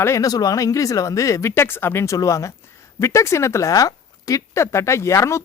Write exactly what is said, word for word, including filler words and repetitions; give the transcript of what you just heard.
என்ன சொல்லுவாங்கன்னா, இங்கிலீஷில் வந்து விட்டெக்ஸ் அப்படின்னு சொல்லுவாங்க. விட்டெக்ஸ் இனத்தில் கிட்டத்தட்ட இரநூத்தி.